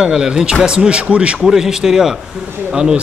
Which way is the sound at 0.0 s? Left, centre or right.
Centre.